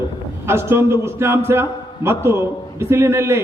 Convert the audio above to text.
ಅಷ್ಟೊಂದು ಉಷ್ಣಾಂಶ ಮತ್ತು ಬಿಸಿಲಿನಲ್ಲಿ.